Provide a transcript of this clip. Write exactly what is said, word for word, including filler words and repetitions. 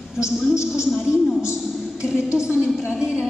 Los moluscos marinos que retozan en praderas.